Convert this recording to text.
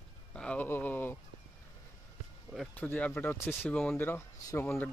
ଆଉ ଏଠୁ ଯିବା ପଟେ ଅଛି ଶିବ ମନ୍ଦିର, ଶିବ ମନ୍ଦିର।